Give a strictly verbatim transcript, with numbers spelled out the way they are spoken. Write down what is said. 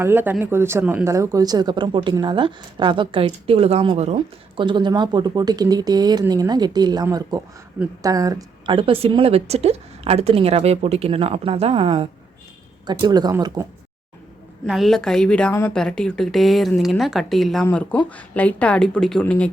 நல்லா தண்ணி கொதிச்சிடணும். இந்த அளவு கொதிச்சதுக்கப்புறம் போட்டிங்கன்னா தான் ரவை கட்டி விழுகாமல் வரும். கொஞ்சம் கொஞ்சமாக போட்டு போட்டு கிண்டிக்கிட்டே இருந்தீங்கன்னா கெட்டி இல்லாமல் இருக்கும். த அடுப்பை சிம்மில் வச்சுட்டு அடுத்து நீங்கள் ரவையை போட்டு கிண்டணும். அப்படின்னா தான் கட்டி விழுகாமல் இருக்கும். நல்லா கைவிடாமல் பெரட்டி விட்டுக்கிட்டே இருந்தீங்கன்னா கட்டி இல்லாமல் இருக்கும். லைட்டாக அடி பிடிக்கும். நீங்கள்.